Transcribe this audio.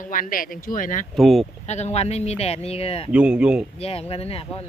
ลางวันแดดยังช่วยนะ ถูก ถ้ากลางวันไม่มีแดดนี่ก็ ยุ่งยุ่ง แย่เหมือนกันนะเนี่ยเพราะ